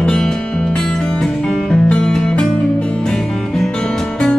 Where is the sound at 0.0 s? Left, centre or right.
Centre.